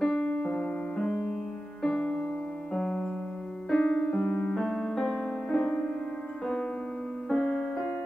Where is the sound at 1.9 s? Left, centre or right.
Left.